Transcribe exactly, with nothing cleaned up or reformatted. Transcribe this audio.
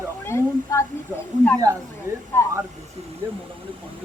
যখন যখন যে আসবে তার বেশি নিলে মোটামুটি।